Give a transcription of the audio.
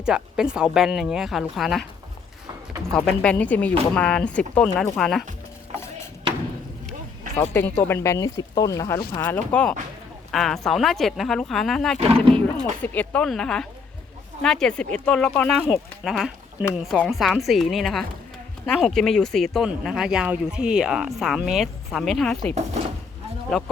จะเป็นเสาแบนอย่างเงี้ยค่ะ ลูกค้านะ เสาแบนๆนี่จะมีอยู่ประมาณ10ต้นนะลูกค้านะ เสาเต็งตัวแบนๆนี่10ต้นนะคะ ลูกค้าแล้วก็ เสาหน้า7นะคะ ลูกค้านะหน้า7จะมีอยู่ทั้งหมด11ต้นนะคะ หน้า7 11ต้นแล้วก็หน้า6นะคะ1 2 3 4นี่นะคะ หน้า6จะมีอยู่4ต้นนะคะ ยาวอยู่ที่3 เมตร3 เมตร 50แล้วก็